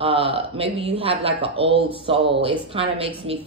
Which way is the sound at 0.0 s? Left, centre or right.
Centre.